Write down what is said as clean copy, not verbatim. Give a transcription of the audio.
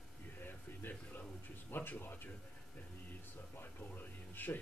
You have a nebula which is much larger and is bipolar in shape.